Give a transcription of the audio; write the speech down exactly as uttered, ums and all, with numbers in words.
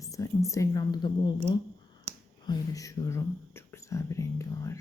Instagram'da da bol bol paylaşıyorum. Çok güzel bir rengi var.